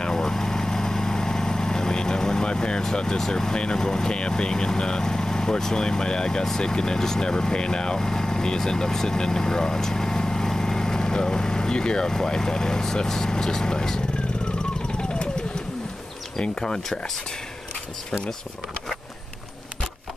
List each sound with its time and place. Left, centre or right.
0.0 s vehicle: centre
6.6 s speech: centre
16.3 s speech: centre